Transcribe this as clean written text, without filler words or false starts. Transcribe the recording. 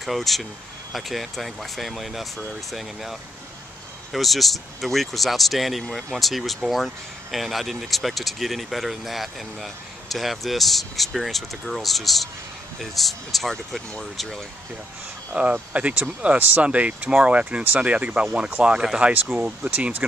Coach, and I can't thank my family enough for everything. And now it was just, the week was outstanding once he was born, and I didn't expect it to get any better than that. And to have this experience with the girls, just it's hard to put in words, really. Yeah. I think Sunday, tomorrow afternoon, Sunday, I think about 1 o'clock at the high school, the team's going